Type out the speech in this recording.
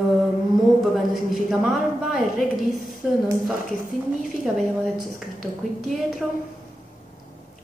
Mauve penso significa malva e Réglisse non so che significa, vediamo se c'è scritto qui dietro.